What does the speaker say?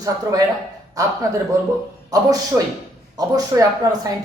ছাত্র ভাইরা, আপনাদের বলবো অবশ্যই অবশ্যই আপনারা।